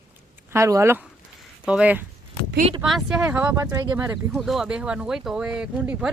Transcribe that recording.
સારું હાલો, તો હવે ફીટ 5 છે, 5:15 વાગે મારે ભીહું દોવા બેહવાનું હોય, તો હવે કુંડી ભરી.